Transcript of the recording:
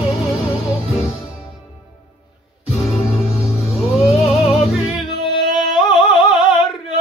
Oh, chitarra.